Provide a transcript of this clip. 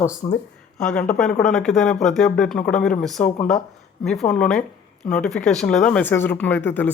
వస్తుంది. ఆ గంట పైన కూడా నొక్కితేనే ప్రతి అప్డేట్ను కూడా మీరు మిస్ అవ్వకుండా మీ ఫోన్లోనే నోటిఫికేషన్ లేదా మెసేజ్ రూపంలో అయితే తెలుస్తుంది.